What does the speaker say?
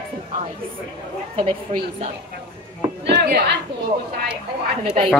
Some ice for my freezer. No, what I thought was like, for my baby.